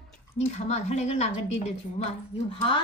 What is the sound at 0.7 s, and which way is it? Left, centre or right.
A woman's voice, left.